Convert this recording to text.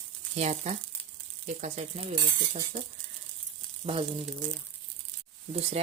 हे आता एका साईडने व्यवस्थित असं भाजून घेऊया. दुसऱ्या.